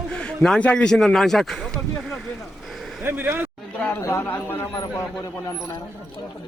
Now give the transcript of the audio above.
Non shock తీసిందా? Non shock.